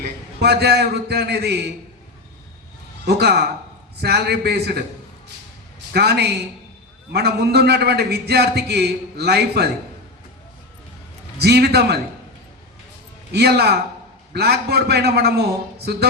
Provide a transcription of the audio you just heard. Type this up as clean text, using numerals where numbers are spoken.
ఉపాధ్యాయ వృత్తి అనేది ఒక శాలరీ బేస్డ్, కానీ మన ముందున్నటువంటి విద్యార్థికి లైఫ్ అది, జీవితం అది. ఇవాళ బ్లాక్ బోర్డ్ పైన మనము శుద్ధ.